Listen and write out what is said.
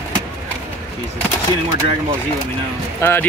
Jesus. If you see any more Dragon Ball Z, let me know. Do